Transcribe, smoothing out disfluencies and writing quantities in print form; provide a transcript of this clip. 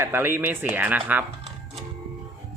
ตเตอรี่ไม่เสียนะครับ